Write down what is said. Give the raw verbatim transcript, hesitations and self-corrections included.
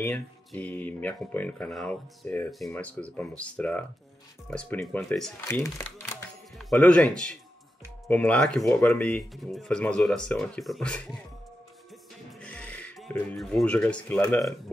E me acompanhe no canal, é, tem mais coisa para mostrar, mas por enquanto é isso aqui. Valeu, gente! Vamos lá, que eu vou agora me vou fazer umas orações aqui para poder. Eu vou jogar isso aqui lá na.